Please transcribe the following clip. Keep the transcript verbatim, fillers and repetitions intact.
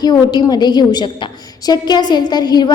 ही ओटीमध्ये घेऊ शकता. शक्य असेल तर हिरवा.